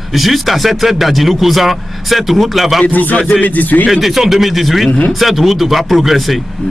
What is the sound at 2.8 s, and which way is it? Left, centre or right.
Speech, left.